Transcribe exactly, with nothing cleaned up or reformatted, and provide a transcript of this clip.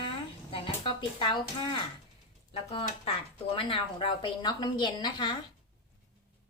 จากนั้นก็ปิดเตาค่ะ แล้วก็ตักตัวมะนาวของเราไปน็อกน้ำเย็นนะคะ